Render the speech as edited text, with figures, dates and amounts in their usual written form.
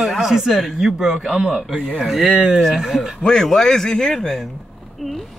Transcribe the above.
She said, you broke, I'm up. Oh, yeah. Yeah. Wait, why is he here then?